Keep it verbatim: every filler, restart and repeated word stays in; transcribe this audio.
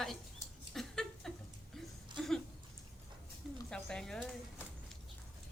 สาวแปงเอ้ย.